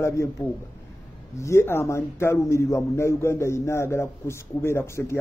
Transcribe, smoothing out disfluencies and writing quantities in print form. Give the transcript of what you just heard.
Mpuuga ye amanyi talumirirwa Munnayuganda yenna ayagala kubeera ku sente.